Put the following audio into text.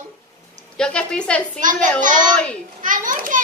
Yo que estoy sensible hoy. Anoche.